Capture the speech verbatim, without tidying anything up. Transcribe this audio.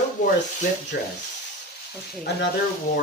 Wore a slip dress. Okay. Another wore.